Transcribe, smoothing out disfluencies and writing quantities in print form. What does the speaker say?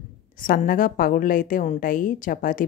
సన్నగా పగుళ్ళు అయితే ఉంటాయి చపాతీ.